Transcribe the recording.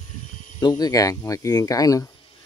Lú cái gàn ngoài kia một cái nữa.